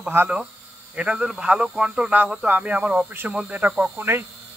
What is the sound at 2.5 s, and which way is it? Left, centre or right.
Speech, right.